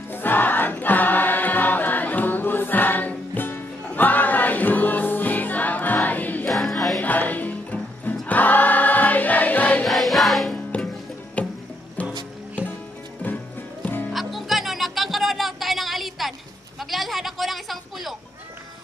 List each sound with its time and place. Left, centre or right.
0.1 s choir: left
6.5 s music: centre
7.0 s music: left
8.3 s choir: left
9.8 s music: centre
11.4 s music: left
14.1 s music: centre
16.9 s a sound: centre